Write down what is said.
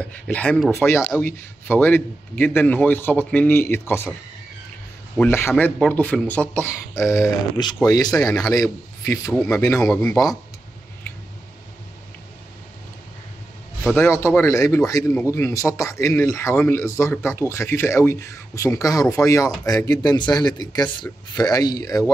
الحامل رفيع قوي، فوارد جدا ان هو يتخبط مني يتكسر. واللحامات برضو في المسطح مش كويسة، يعني هلاقي في فروق ما بينها وما بين بعض. فده يعتبر العيب الوحيد الموجود في المسطح، ان الحوامل الظهر بتاعته خفيفة قوي وسمكها رفيع جدا، سهلة الكسر في اي وقت.